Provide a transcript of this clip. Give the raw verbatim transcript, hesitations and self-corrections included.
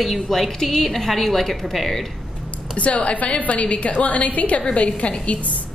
You like to eat, and how do you like it prepared? So I find it funny because, well, and I think everybody kind of eats.